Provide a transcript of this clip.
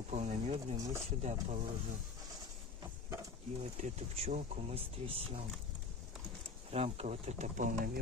Полномедную мы сюда положим. И вот эту пчелку мы стрясем. Рамка вот эта полномедная.